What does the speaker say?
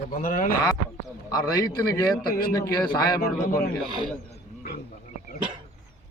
ಆ ರೈತನಿಗೆ ತಕ್ಷಣಕ್ಕೆ ಸಹಾಯ ಮಾಡಬೇಕು ಅವನಿಗೆ.